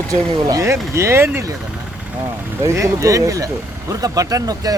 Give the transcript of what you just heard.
ఏమి ఇవ్వలే. ఏంది లేదన్నా. ఏంది లే. రైతులకు వేస్ట్. ఊరికే బటన్ నొక్కే.